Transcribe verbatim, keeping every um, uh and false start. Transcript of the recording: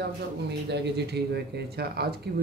आप सब? उम्मीद है कि जी ठीक है। अच्छा, आज की।